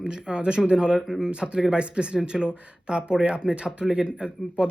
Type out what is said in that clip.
জসীমউদ্দীন হলের ছাত্রলীগের vice president ছিল। তারপরে আপনি ছাত্রলীগের পদ।